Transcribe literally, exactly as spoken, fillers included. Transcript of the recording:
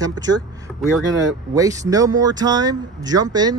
Temperature. We are gonna waste no more time, jump in.